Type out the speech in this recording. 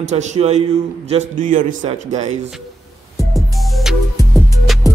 Assure you, just do your research, guys.